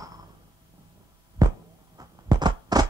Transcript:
(no speech)